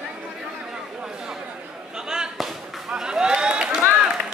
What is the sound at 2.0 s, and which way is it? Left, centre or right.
Slam, centre.